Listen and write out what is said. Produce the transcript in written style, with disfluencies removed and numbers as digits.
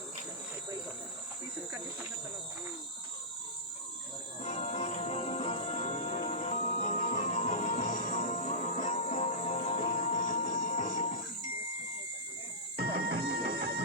Pieces cut చేసి.